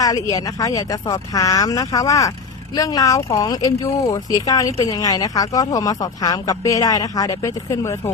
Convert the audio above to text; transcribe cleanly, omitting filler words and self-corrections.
รายละเอียดนะคะ อยากจะสอบถามนะคะว่าเรื่องราวของ MU 49นี้เป็นยังไงนะคะ ก็โทรมาสอบถามกับเป้ได้นะคะเดี๋ยวเป้จะขึ้นเบอร์โทร